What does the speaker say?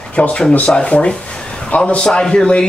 Kels, turn the side for me. On the side here, ladies.